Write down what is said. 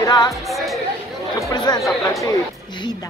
Representa para ti? Vida.